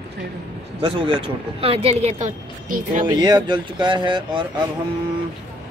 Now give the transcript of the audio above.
बस हो गया, छोड़ दो। हाँ जल गया तो तीसरा तो ये अब जल चुका है और अब हम।